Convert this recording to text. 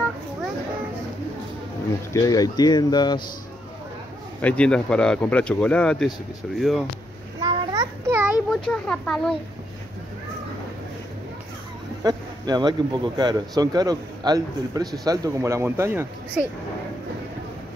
Juguetes. Vemos que hay tiendas. Hay tiendas para comprar chocolates, que se olvidó. La verdad que hay muchos Rapa Nui. Nada más que un poco caro. ¿Son caros? ¿Alto, el precio es alto como la montaña? Sí.